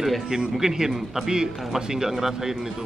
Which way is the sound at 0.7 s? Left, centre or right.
Right.